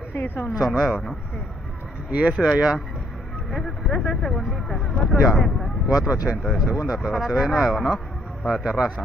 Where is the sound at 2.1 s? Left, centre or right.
Right.